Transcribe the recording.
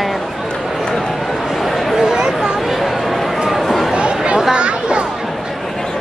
Hold on.